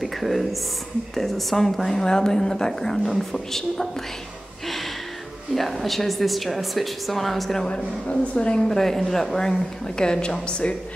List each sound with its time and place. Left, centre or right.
0.0 s a woman's voice: centre
5.5 s a woman's voice: centre
7.6 s a woman's voice: centre